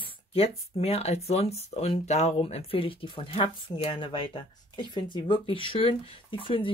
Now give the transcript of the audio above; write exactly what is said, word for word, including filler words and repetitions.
Jetzt mehr als sonst und darum empfehle ich die von Herzen gerne weiter. Ich finde sie wirklich schön. Sie fühlen sich